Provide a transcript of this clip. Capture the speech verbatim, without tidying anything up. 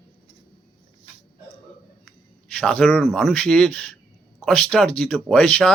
সাধারণ মানুষের কষ্টার্জিত পয়সা।